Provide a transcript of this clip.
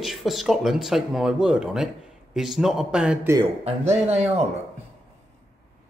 Which for Scotland, take my word on it, is not a bad deal. And there they are, look.